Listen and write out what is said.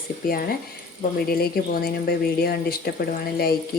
റെസിപ്പിയാണ്. അപ്പം വീഡിയോയിലേക്ക് പോകുന്നതിന് മുമ്പ് വീഡിയോ കണ്ട് ഇഷ്ടപ്പെടുവാണെങ്കിൽ ലൈക്ക്.